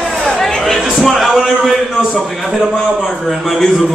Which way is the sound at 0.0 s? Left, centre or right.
Centre.